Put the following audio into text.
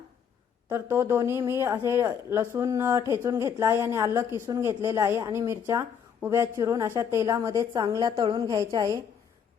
तर तो दोन्ही मी असे लसूण ठेचून घेतला आहे आणि आलं किसून घेतलेलं आहे आणि मिरच्या उभ्या चिरून अशा तेलामध्ये चांगल्या तळून घ्यायच्या आहे.